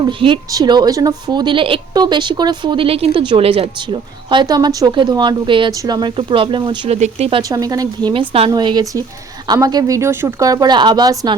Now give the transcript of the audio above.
Hit ছিল, ওই জন্য ফু দিলে, একটু বেশি করে ফু দিলে কিন্তু জ্বলে যাচ্ছিলো। হয়তো আমার চোখে ধোঁয়া ঢুকে যাচ্ছিলো, আমার একটু প্রবলেম হচ্ছিলো। দেখতেই পাচ্ছ আমি এখানে ঘেমে স্নান হয়ে গেছি। আমাকে ভিডিও শ্যুট করার পরে আবার স্নান।